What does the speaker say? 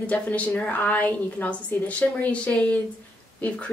The definition in her eye, and you can also see the shimmery shades. We've